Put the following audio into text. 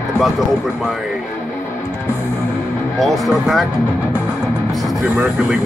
About to open my All-Star pack. This is the American League.